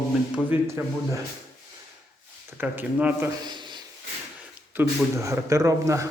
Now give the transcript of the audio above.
Обмін повітря буде. Така кімната. Тут буде гардеробна.